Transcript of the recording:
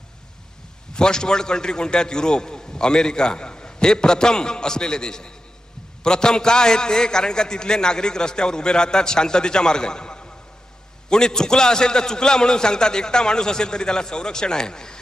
First world country कोणत्या आहेत? Europe, America हे प्रथम असलेले देश आहेत. प्रथम का आहेत ते? कारण का तिथले नागरिक रस्त्यावर उभे राहतात शांततेच्या मार्गाने. कोणी चुकला असेल तर चुकला म्हणून सांगतात. एकटा माणूस असेल तरी त्याला संरक्षण आहे.